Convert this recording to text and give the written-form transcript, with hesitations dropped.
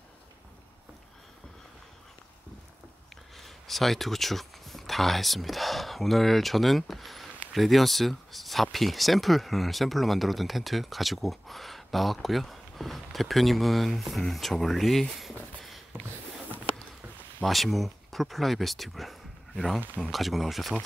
사이트 구축 다 했습니다. 오늘 저는 레디언스 4P 샘플로 만들어둔 텐트 가지고 나왔고요. 대표님은 저 멀리 마시모 풀플라이 베스티블이랑 가지고 나오셔서.